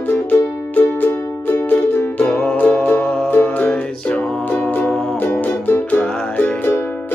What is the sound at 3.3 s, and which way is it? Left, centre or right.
Music, left.